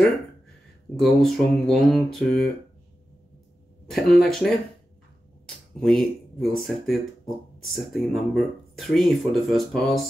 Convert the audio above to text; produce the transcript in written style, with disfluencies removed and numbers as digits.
Goes from 1 to 10 actually. We will set it at setting number 3 for the first pass.